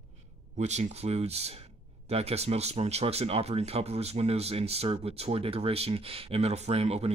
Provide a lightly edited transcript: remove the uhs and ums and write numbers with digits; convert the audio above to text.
which includes die-cast metal sprung trucks and operating couplers, windows insert with toy decoration and metal frame opening.